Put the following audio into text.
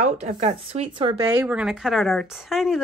I've got sweet sorbet. We're going to cut out our tiny